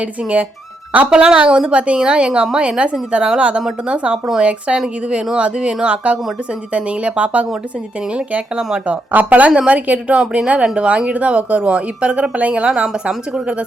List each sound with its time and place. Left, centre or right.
0.0 s a woman's voice: right